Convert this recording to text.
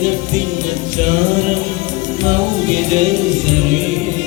അച്ചാരം Navya Jerusalem.